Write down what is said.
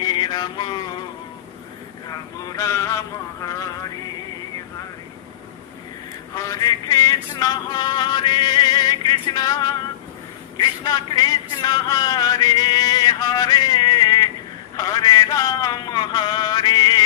Ram Ram Ram Hare Hare. Hare Krishna Hare Krishna Krishna Krishna Hare Hare, Hare Ram Hare.